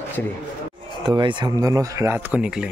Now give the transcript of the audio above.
चलिए तो गाइस हम दोनों रात को निकले।